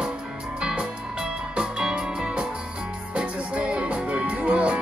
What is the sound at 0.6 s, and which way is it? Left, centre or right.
Music, right.